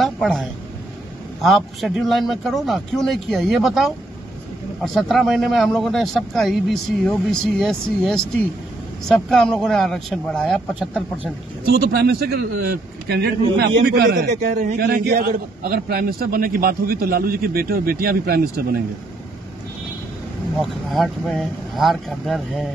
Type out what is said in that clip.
पढ़ा है। आप शेड्यूल 9 में करो ना, क्यों नहीं किया ये बताओ। और 17 महीने में हम लोगों ने सबका EBC, OBC, SC, ST सबका हम लोगों ने आरक्षण बढ़ाया, 75% किया। तो वो तो प्राइम मिनिस्टर के कैंडिडेट के रूप में आपको भी कह रहे हैं कि अगर प्राइम मिनिस्टर बनने की बात होगी तो लालू जी के बेटे और बेटियां भी प्राइम मिनिस्टर बनेंगे। बौखलाहट में हार का डर है।